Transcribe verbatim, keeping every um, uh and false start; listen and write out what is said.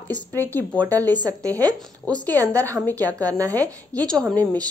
spray की बोतल ले सकते हैं, उसके अंदर हमें क्या करना है, ये जो हमने मिश्रण